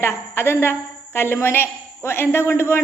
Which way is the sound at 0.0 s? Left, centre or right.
Left.